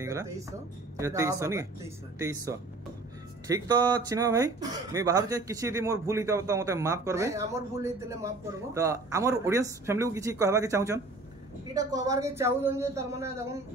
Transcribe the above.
ହେଇଗଲା। 2300। ଏଟା 2300 ନି? 2300। 2300। ଠିକ୍ ତ ଚିନ୍ମୟ ଭାଇ, ମୁଇଁ ବାହାରୁଛେ, କିଛି ଯଦି ମୋର ଭୁଲ ହେଇଥିବ ତ ମତେ ମାଫ କରବେ। ନାଇଁ, ଆମର ଭୁଲ ହେଇଥିଲେ ମାଫ କରବ। ତ ଆମର ଅଡିଏନ୍ସ ଫ୍ୟାମିଲିକୁ କିଛି କହବାକେ ଚାହୁଁଛନ୍? ଏଇଟା କହବାର୍ କେ ଚାହୁଁଛନ୍ ଯେ ତାର ମାନେ ଦେଖୁନ୍।